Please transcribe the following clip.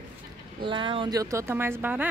Lá onde eu tô tá mais barato.